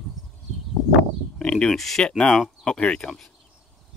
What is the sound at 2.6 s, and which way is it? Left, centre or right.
Speech, centre.